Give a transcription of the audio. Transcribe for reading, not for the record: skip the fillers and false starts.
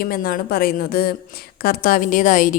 എന്നാണ് പറയുന്നത്. കർത്താവിന്റേതായിരിക്കും.